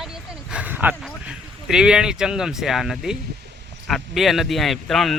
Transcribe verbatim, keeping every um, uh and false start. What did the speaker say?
આ ત્રિવેણી સંગમ છે આ નદી. આ બે નદી અહીં, ત્રણ.